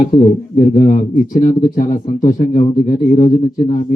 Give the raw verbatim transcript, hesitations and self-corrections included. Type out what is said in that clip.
నాకు మీరు ఇచ్చినందుకు చాలా సంతోషంగా ఉంది. కానీ ఈ రోజు నుంచి నా.